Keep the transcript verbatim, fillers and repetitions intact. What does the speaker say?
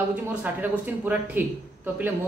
ଲାଗୁଛି ମୋର ଷାଠିଏଟା କୋଶ୍ଚିନ୍ ପୁରା ଠିକ୍। ତ ପିଲେ, ମୋ।